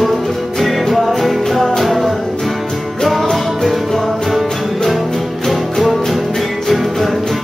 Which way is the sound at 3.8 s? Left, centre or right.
Centre.